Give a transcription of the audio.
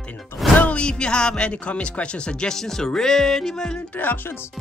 Na to. So if you have any comments, questions, suggestions, or any violent reactions,